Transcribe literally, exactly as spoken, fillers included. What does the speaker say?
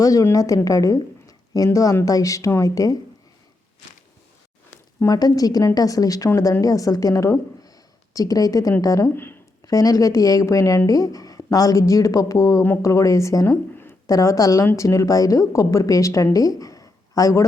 రోజు ఉన్నా తింటాడు, ఎందో అంత ఇష్టం అయితే. మటన్ చికెన్ అంటే అసలు ఇష్టం ఉండదండి, అసలు తినరు. చికెన్ అయితే తింటారు. ఫైనల్గా అయితే ఏగిపోయినాయండి. నాలుగు జీడిపప్పు ముక్కలు కూడా వేసాను. తర్వాత అల్లం చిన్నులపాయలు, కొబ్బరి పేస్ట్ అండి, అవి కూడా.